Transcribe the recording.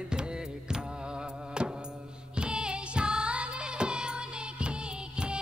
देखा। ये शान है उनकी।